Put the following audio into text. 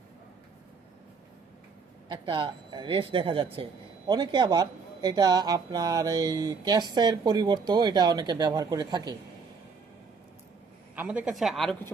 একটা রেশ দেখা যাচ্ছে। অনেকে আবার এটা আপনার এই ক্যাশের পরিবর্তেও এটা অনেকে ব্যবহার করে থাকে। আমাদের কাছে আরও কিছু।